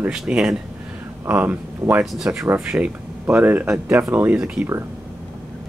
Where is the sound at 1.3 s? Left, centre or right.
Right.